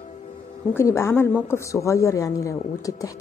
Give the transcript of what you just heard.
ممكن يبقى عمل موقف صغير، يعني لو انت بتحكي.